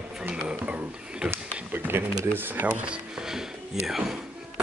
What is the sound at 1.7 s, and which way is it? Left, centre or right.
Speech, right.